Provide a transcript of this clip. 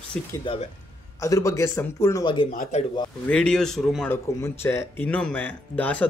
ಸಿಕ್ಕಿದ್ದಾವೆ. ಅದ್ರ ಬಗ್ಗೆ ಸಂಪೂರ್ಣವಾಗಿ ಮಾತಾಡುವ ವಿಡಿಯೋ ಶುರು ಮಾಡೋಕ್ಕೂ ಮುಂಚೆ ಇನ್ನೊಮ್ಮೆ ದಾಸ.